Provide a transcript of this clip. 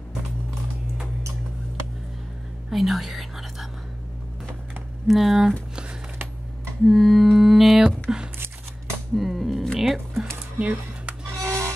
I know you're in one of them. No. Nope. Nope. Nope.